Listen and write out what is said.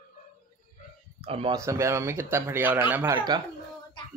और मौसम भी यार मम्मी कितना बढ़िया हो रहा है ना बाहर का।